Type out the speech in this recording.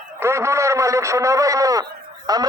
এই ঘোড়ার মালিক সোনাবাই। আমরা।